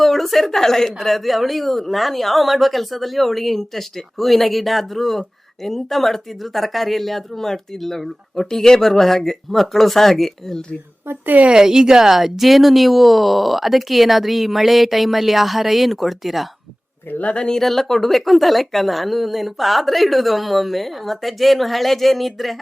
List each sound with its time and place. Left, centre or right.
0.0 s speech: centre
11.4 s speech: centre
17.2 s speech: left
17.6 s speech: centre